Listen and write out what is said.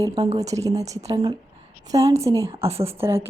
പങ്കുവച്ചിരിക്കുന്ന ചിത്രങ്ങൾ ഫാൻസിനെ അസ്വസ്ഥരാക്കി.